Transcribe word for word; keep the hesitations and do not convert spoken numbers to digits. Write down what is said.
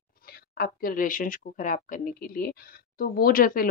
आपके रिलेशनशिप को ख़राब करने के लिए। तो वो जैसे।